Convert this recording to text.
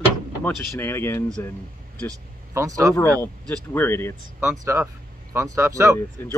A bunch of shenanigans and just fun stuff. Overall, just we're idiots. Fun stuff. Fun stuff. So enjoy.